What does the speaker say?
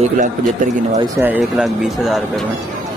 1,75,000 की इनवॉइस है, 1,20,000 रुपये में।